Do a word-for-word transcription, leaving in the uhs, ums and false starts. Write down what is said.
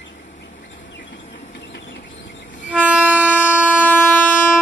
(no speech)